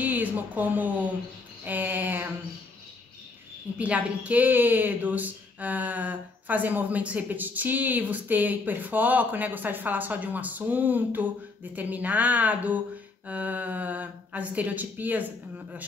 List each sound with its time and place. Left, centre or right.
0.0 s speech: right
3.7 s speech: centre